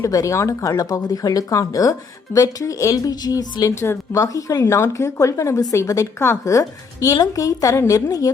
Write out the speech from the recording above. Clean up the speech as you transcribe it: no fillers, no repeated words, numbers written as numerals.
வரையான காலப்பகுதிகளுக்கான வெற்று LPG cylinder வகைகள் 4 கொள்வனவு செய்வதற்காக இலங்கை தர நிர்ணய